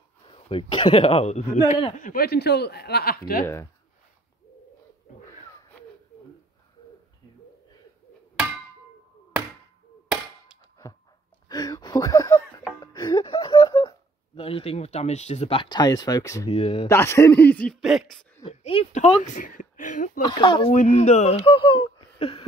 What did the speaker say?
Wait, get it out. No, no, no. Wait until like, after. Yeah. The only thing we've damaged is the back tyres, folks. Yeah. That's an easy fix. Eve dogs. Look at the window.